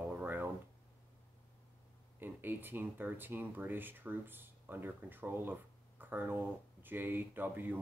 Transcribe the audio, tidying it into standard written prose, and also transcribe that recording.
All around. In 1813, British troops under control of Colonel J.W.